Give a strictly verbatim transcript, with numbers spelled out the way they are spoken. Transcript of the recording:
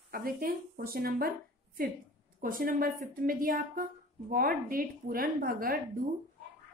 अब देखते हैं question number fifth. Question number fifth में दिया आपका, what did Puran Bhagat do?